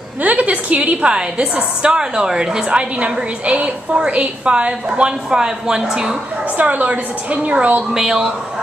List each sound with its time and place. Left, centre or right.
0.2 s a woman's voice: right; by 6.1 s centre
6.5 s a woman's voice: right
7.9 s speech: centre